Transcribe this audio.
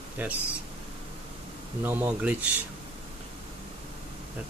Yes, no more glitch. That